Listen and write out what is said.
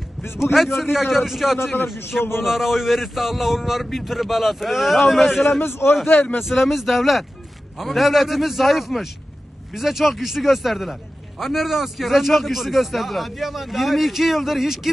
Biz bugün gördük Hepsi riyakar devletimizin ne kadar üçkağıtçıymış. Kim güçlü olduğunu. bunlara oy verirse Allah onların bin türlü belasını versin. Ya meselemiz oy değil, meselemiz devlet. Ama Devletimiz zayıfmış. Bize çok güçlü gösterdiler. Ha nerede asker? Ha nerede Bize çok güçlü polis? gösterdiler. 22 yıldır hiç